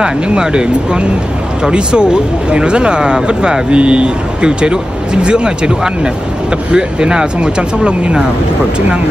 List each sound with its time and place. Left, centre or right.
0.0 s speech: right